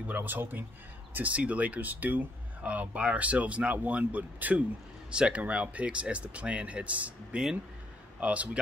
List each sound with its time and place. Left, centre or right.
0.0 s speech: right